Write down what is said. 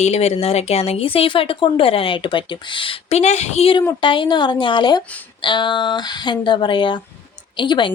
വരുന്നവരൊക്കെ ആണെങ്കിൽ സേഫായിട്ട് കൊണ്ടുവരാനായിട്ട് പറ്റും. പിന്നെ ഈ ഒരു മുട്ടായി എന്ന് പറഞ്ഞാൽ എന്താ പറയുക, എനിക്ക് ഭയങ്കര.